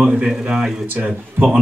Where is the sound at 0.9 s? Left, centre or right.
Right.